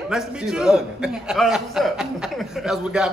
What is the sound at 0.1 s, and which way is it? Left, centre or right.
A man's voice, centre.